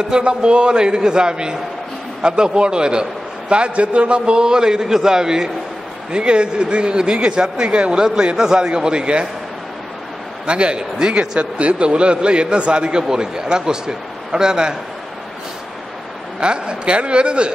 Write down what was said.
செத்துடணும் போல இருக்கு சாமி, அந்த போன் வரும். தான் செத்துடணும் போல இருக்கு சாமி, நீங்க செத்துங்க உலகத்துல என்ன சாதிக்க போறீங்க? நாங்க நீங்க செத்து இந்த உலகத்துல என்ன சாதிக்க போறீங்க? அதான் கொஸ்டின். அப்படியானே கேள்வி வருது.